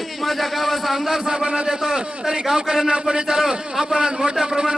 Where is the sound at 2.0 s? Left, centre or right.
Right.